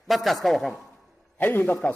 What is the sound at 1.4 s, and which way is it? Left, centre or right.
Speech, left.